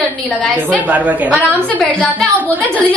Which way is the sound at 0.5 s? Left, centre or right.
Right.